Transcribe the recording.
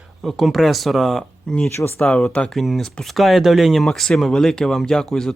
Компресора ніч оставив, так він не спускає давлення. Максиме, велике вам дякую за.